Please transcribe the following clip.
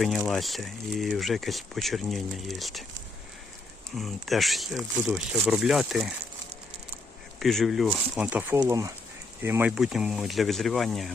Прийнялася і вже якесь почерніння є. Теж буду обробляти, підживлю плантафолом і в майбутньому для визрівання.